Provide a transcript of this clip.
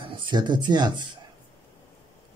写得这样子。